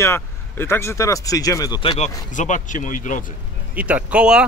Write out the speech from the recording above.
Także teraz przejdziemy do tego. Zobaczcie, moi drodzy. I tak, koła.